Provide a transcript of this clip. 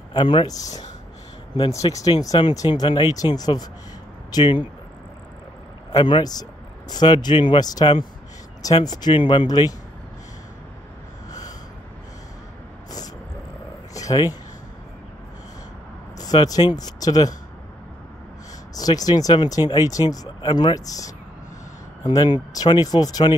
Emirates, and then 16th, 17th and 18th of June Emirates, 3rd June West Ham, 10th June Wembley. Okay, 13th to the 16th, 17th, 18th Emirates, and then 24th,